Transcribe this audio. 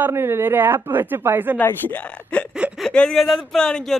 പറഞ്ഞില്ലേ ഒരു ആപ്പ് വെച്ച് പൈസ ഉണ്ടാക്കി. അതിപ്പോഴാണ് എനിക്ക്.